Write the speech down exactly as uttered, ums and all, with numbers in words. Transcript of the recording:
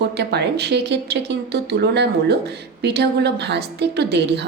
করতে পারেন, সেক্ষেত্রে কিন্তু তুলনামূলক পিঠাগুলো ভাজতে একটু দেরি হয়।